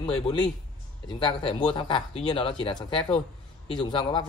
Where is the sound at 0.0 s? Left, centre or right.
Centre.